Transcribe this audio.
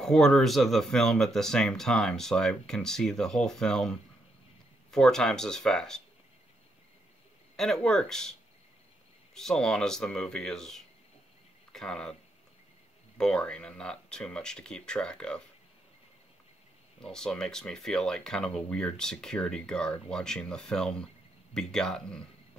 Quarters of the film at the same time, so I can see the whole film 4 times as fast. And it works. So long as the movie is kind of boring and not too much to keep track of. It also makes me feel like kind of a weird security guard watching the film Begotten.